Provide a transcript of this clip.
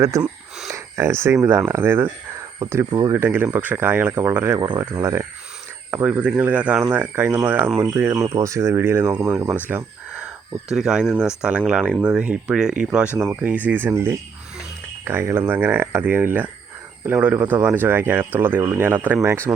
എല്ലായിടത്തും സെയിം ഇതാണ്. അതായത് ഒത്തിരി പൂവ് കിട്ടെങ്കിലും പക്ഷേ കായകളൊക്കെ വളരെ കുറവായിരുന്നു, വളരെ. അപ്പോൾ ഇപ്പോൾ നിങ്ങൾ കാണുന്ന കായ് നമ്മൾ മുൻപ് നമ്മൾ പോസ്റ്റ് ചെയ്ത വീഡിയോയിൽ നോക്കുമ്പോൾ നിങ്ങൾക്ക് മനസ്സിലാവും, ഒത്തിരി കായ് നിന്ന സ്ഥലങ്ങളാണ് ഇന്ന്. ഇപ്പോഴേ ഈ പ്രാവശ്യം നമുക്ക് ഈ സീസണിൽ കായ്കളൊന്നും അങ്ങനെ അധികമില്ല. എല്ലാം കൂടെ ഒരു 10-15 കായ്ക്ക് അകത്തുള്ളതേ ഉള്ളൂ. ഞാൻ അത്രയും മാക്സിമം.